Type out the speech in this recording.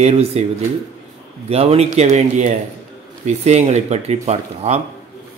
தேர்வு செய்வதில் கவனிக்க வேண்டிய விஷயங்களை பற்றி பார்க்கலாம்.